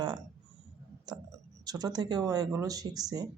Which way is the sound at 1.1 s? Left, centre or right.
Centre.